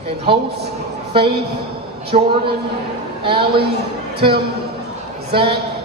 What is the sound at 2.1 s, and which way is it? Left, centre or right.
Speech, right.